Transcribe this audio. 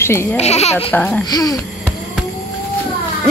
Xì ta ta.